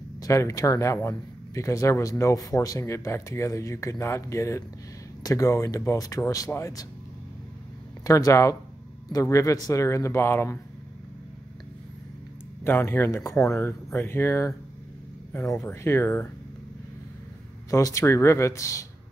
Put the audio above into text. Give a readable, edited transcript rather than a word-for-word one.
So I had to return that one because there was no forcing it back together. You could not get it to go into both drawer slides. Turns out the rivets that are in the bottom, down here in the corner right here and over here, those three rivets